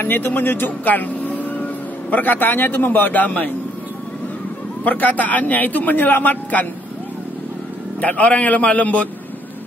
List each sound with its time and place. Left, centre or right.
0.0 s speech: left
4.8 s a man's voice: left
8.0 s a man's voice: left